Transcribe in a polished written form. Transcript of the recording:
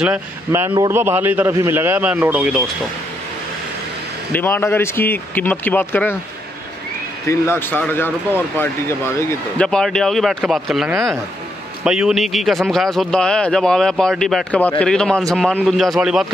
Main road पर बाहरली तरफ ही मिलेगा, मेन रोड होगी दोस्तों। डिमांड अगर इसकी कीमत की बात करें 3,60,000 रुपये, और पार्टी जब आवेगी तो जब पार्टी आओगी बैठ के बात कर लेंगे भाई, यूं नहीं की कसम खाया सौदा है, जब आवे पार्टी बैठ के बात करेगी तो मान सम्मान गुंजाइश वाली बात।